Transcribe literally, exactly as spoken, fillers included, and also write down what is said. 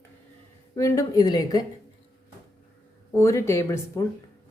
വീണ്ടും ഇതിലേക്ക് ഒരു ടേബിൾ സ്പൂൺ.